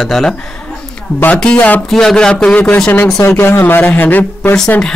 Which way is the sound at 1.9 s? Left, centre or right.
Centre.